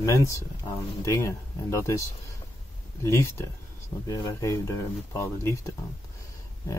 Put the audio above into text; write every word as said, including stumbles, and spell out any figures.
Mensen, aan dingen. En dat is liefde. Snap je? Wij geven er een bepaalde liefde aan.